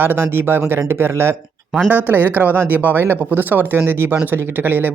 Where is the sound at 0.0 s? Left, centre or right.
Right.